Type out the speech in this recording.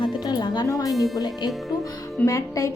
হাতেটা লাগানো হয়নি বলে একটু ম্যাট টাইপ।